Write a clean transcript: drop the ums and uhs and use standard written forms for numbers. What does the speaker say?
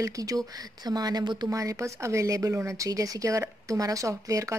बल्कि जो सामान है वो तुम्हारे पास अवेलेबल होना चाहिए। जैसे कि अगर तुम्हारा सॉफ्टवेयर का।